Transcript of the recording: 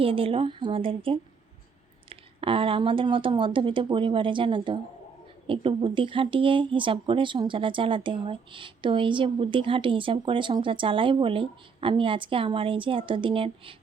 দিল আমাদেরকে। আর আমাদের মতো মধ্যবিত্ত পরিবারে জানো তো, একটু বুদ্ধি খাটিয়ে হিসাব করে সংসারটা চালাতে হয়। তো এই যে বুদ্ধি খাটিয়ে হিসাব করে সংসার চালাই বলেই আমি আজকে আমার এই যে এতদিনের।